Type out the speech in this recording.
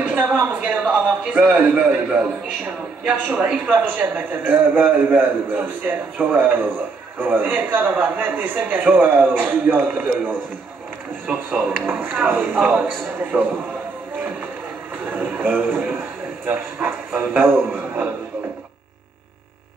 Kitabı hamımız gələn onda alaq ki. Bəli, bəli, bəli. İnşallah. Yaxşı olar. İlk buraxılış əlbəttə. Bəli, bəli, bəli. Çox istəyirəm. Çox əla olar. Çox əla olar. Bilet da var. Nə deyirsən gətir. Çox əla olar. Yadigar qalsın. Çox sağ olun. Sağ olun. Sağ olun. Yaxşı. Sağ olun.